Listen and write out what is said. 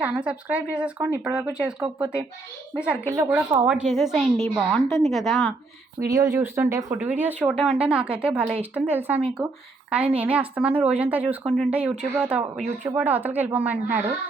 Channel subscribe చేసేసుకోండి. ఇప్పటివరకు చేసుకోకపోతే మీ సర్కిల్లో కూడా ఫార్వర్డ్ చేసేసేయండి, బాగుంటుంది కదా వీడియోలు చూస్తుంటే. ఫుడ్ వీడియోస్ చూడడం అంటే నాకైతే భలే ఇష్టం తెలుసా మీకు. కానీ నేనే అస్తమానం రోజంతా చూసుకుంటుంటే యూట్యూబ్ వాడు అవతలకి వెళ్ళిపోమంటున్నాడు.